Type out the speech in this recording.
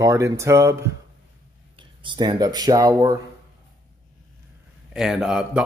Garden tub, stand-up shower, and the